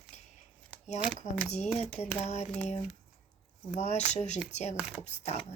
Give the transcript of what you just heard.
Як вам діяти далі в ваших життєвих обставинах?